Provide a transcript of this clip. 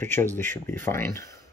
Temperatures, this should be fine.